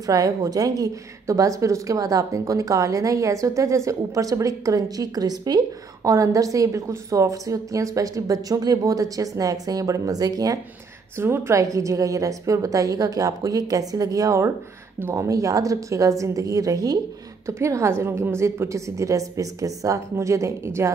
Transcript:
Fry हो जाएंगी तो बस फिर उसके बाद आपने इनको निकाल लेना है। ये ऐसे होता है जैसे ऊपर से बड़ी क्रंची क्रिस्पी और अंदर से ये बिल्कुल सॉफ्ट सी होती हैं। स्पेशली बच्चों के लिए बहुत अच्छे स्नैक्स हैं, ये बड़े मज़े के हैं। ज़रूर ट्राई कीजिएगा ये रेसिपी और बताइएगा कि आपको ये कैसी लगी है। और दुआओं में याद रखिएगा, ज़िंदगी रही तो फिर हाजिर होंगी मज़ीद पुठी सीधी रेसिपीज़ के साथ। मुझे दें इजाज़त।